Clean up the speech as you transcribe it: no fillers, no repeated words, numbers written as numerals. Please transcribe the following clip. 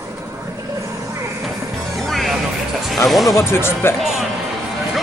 I wonder what to expect.